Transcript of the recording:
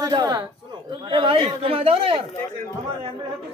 ए भाई तुम आ जाओ ना यार।